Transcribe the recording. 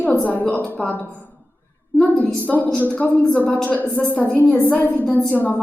Rodzaju odpadów. Nad listą użytkownik zobaczy zestawienie zaewidencjonowanych.